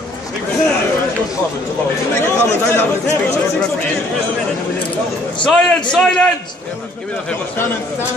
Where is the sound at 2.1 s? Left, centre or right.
Left.